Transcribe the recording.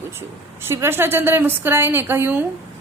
પૂછ્યું. શ્રી કૃષ્ણચંદ્રે મુસ્કરાઈને કહ્યું.